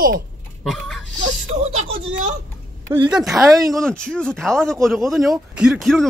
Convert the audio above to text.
야, 시동 혼자 꺼지냐? 일단 다행인 거는 주유소 다 와서 꺼졌거든요. 기름 좀.